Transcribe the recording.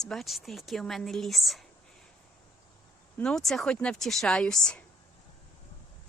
Бачите, який у мене ліс. Ну, це хоч навтішаюсь.